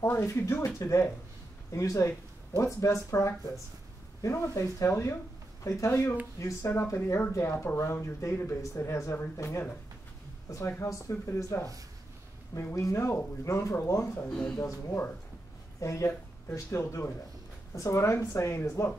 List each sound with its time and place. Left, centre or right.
0.0 s speech: left
0.3 s speech: left
5.9 s speech: left
10.8 s speech: left
12.7 s speech: left
14.3 s speech: centre
14.6 s speech: left